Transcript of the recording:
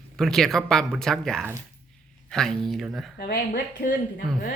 เพิ่นเครียดเขาปั๊มเพิ่นซักยา ไห้แล้วนะ ระแวงเบิดคืนพี่น้องเอ้